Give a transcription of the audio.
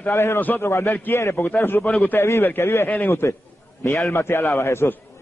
Través de nosotros cuando Él quiere, porque usted no supone que usted vive, el que vive es Él en usted. Mi alma te alaba, Jesús.